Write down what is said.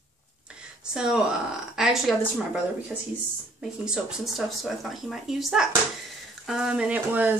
So I actually got this from my brother because he's making soaps and stuff, so I thought he might use that. And it was